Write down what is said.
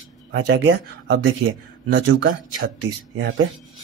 5 आ गया। अब देखिए 9 चौका 36, यहाँ पे।